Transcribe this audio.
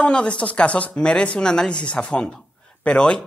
Uno de estos casos merece un análisis a fondo, pero hoy